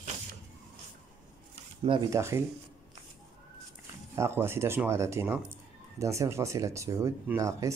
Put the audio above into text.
ما بداخل الأقواس. إذا شنو غتعطينا؟ إذا 0.9 ناقص.